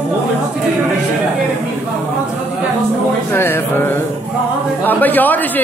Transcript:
Even. Ah, een beetje harder zingen.